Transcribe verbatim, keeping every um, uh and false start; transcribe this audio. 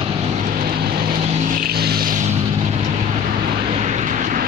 (no speech)